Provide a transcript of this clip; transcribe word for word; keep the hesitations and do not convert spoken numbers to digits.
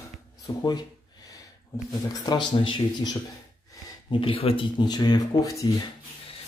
Сухой. Вот это так страшно еще идти, чтобы не прихватить ничего. Я в кофте.